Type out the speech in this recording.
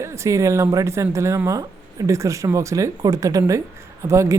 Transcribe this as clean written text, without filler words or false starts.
Serial number അടിസ്ഥാനത്തിൽ നമ്മൾ description ബോക്സിൽ കൊടുത്തിട്ടുണ്ട്. അപ്പോൾ.